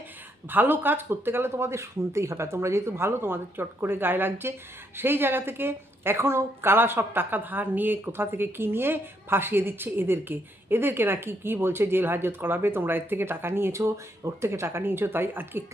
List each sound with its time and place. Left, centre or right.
0.5 s a woman's voice: right